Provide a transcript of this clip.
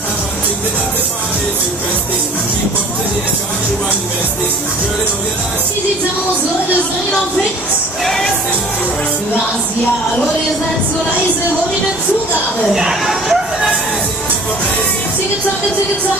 Wie sieht's aus, Leute? Seid ihr noch fit? Was ja, Leute, ihr seid zu leise, wollt ihr eine Zugabe? Zicke, zacke, zicke, zacke.